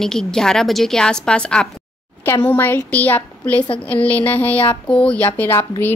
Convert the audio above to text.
कि 11 बजे के आसपास आपको कैमोमाइल टी आप लेना है या आपको, या फिर आप ग्रीन।